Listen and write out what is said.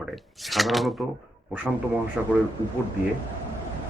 সাধারণত প্রশান্ত মহাসাগরের উপর দিয়ে।